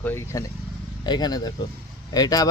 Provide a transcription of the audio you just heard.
এইখানে এইখানে দেখো, এটা আবার।